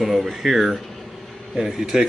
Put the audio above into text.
One over here, and if you take